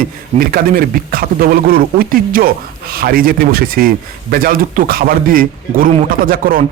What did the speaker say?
মীরকাদিমের বিখ্যাত ডবল গরুর ঐতিহ্য হারিয়ে যেতে বসেছে। ভেজালযুক্ত খাবার দিয়ে গরু মোটা তাজাকরণ।